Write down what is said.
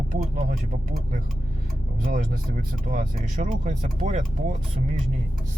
Попутного чи попутних, в залежності від ситуації, що рухаються поряд по суміжній.